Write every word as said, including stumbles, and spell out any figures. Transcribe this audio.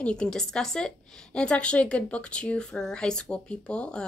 And you can discuss it. And it's actually a good book too for high school people. Uh,